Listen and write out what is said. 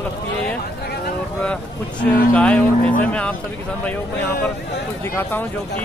लगती है ये। और कुछ गाय और भैंसे मैं आप सभी किसान भाइयों को यहाँ पर कुछ दिखाता हूँ जो कि।